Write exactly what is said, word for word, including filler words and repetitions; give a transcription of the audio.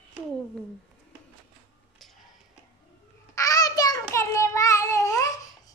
आज हम करने वाले हैं।